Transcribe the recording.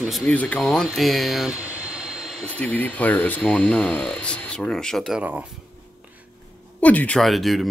Music on, and this DVD player is going nuts. So we're going to shut that off. What'd you try to do to